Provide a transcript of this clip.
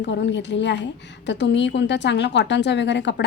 करून घेतलेली आहे. तर तुम्ही कोणता चांगला कॉटनचा वगैरे कपडा.